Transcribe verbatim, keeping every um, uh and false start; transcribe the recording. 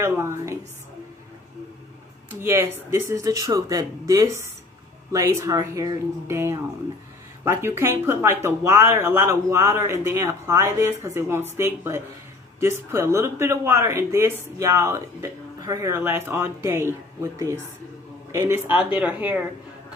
Hairlines. Yes, this is the truth that this lays her hair down. Like, you can't put like the water, a lot of water, and then apply this because it won't stick. But just put a little bit of water in this, y'all. Her hair lasts all day with this. And this, I did her hair.